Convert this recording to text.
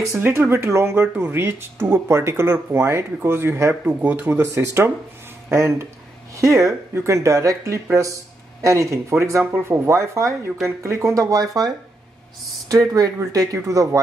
Takes a little bit longer to reach to a particular point because you have to go through the system, and here you can directly press anything. For example, for Wi-Fi, you can click on the Wi-Fi, straight away it will take you to the